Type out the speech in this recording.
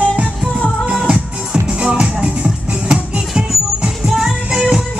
Ako. Bongga. Kung ika'y kuminda,